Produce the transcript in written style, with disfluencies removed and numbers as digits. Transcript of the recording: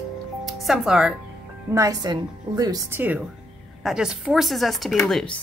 Sunflower, nice and loose too. That just forces us to be loose.